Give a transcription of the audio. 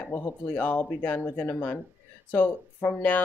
Will hopefully all be done within a month. So from now